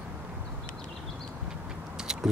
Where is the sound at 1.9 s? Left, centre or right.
Centre.